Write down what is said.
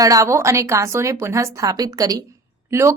તળાવો અને કાંસોને પુનઃસ્થાપિત કરી. લોક.